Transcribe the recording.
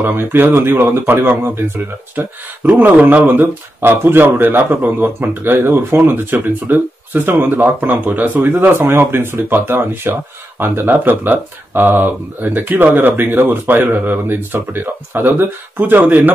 எப்படியாவது வந்து இவளை வந்து பழி வாங்கணும் அப்படின்னு சொல்லி நினைச்சிட்டு ரூம்ல ஒரு நாள் வந்து பூஜா அவருடைய லேப்டாப்ல வந்து ஒர்க் பண்ணிட்டு இருக்கா. ஏதோ ஒரு போன் வந்துச்சு அப்படின்னு சொல்லிட்டு சிஸ்டம் வந்து லாக் பண்ணாம போயிட்டா. சோ இதுதான் சமயம் அப்படின்னு சொல்லி பார்த்தா அனிஷா அந்த லேப்டாப்ல இந்த கீலாகர் அப்படிங்கிற ஒரு ஸ்பைடர் வந்து இன்ஸ்டால் பண்ணிடுறான். அதாவது பூஜா வந்து என்ன